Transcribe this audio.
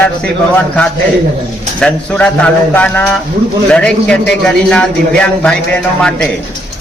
ભવન ખાતે ધનસુરા તાલુકાના દરેક કેટેગરીના દિવ્યાંગ ભાઈ બહેનો માટે.